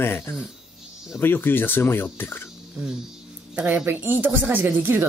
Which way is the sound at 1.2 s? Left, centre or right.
Left.